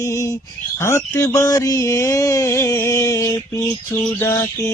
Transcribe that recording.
হাত বাড়িয়ে পিছু ডাকে।